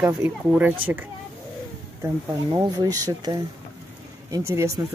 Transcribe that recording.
И курочек. Там панно вышито. Интересно,